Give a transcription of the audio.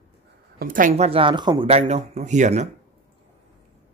Âm thanh phát ra nó không được đanh đâu, nó hiền lắm.